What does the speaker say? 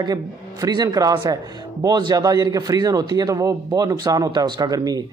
कि फ्रीजन क्रॉस है, बहुत ज़्यादा यानी कि फ्रीजन होती है तो वो बहुत नुकसान होता है उसका गर्मी।